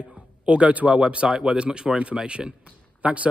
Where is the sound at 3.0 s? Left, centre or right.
Right.